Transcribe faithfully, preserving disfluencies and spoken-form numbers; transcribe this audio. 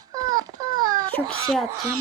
Şu kişiye atacağım.